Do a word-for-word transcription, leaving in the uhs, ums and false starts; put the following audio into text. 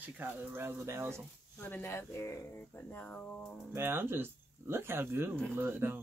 She called it razzle dazzle. With another, but no. Man, I'm just, look how good we look though.